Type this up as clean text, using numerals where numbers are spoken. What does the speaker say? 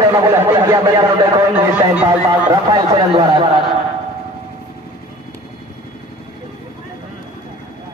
ᱚᱱᱟ ᱵᱚᱞ ᱦᱟᱹᱴᱤᱧ ᱠᱮᱭᱟ, ᱢᱮᱱᱠᱷᱟᱱ ᱚᱸᱰᱮ ᱠᱷᱚᱱ miss time pass Raphael Soren ᱫᱣᱟᱨᱟ।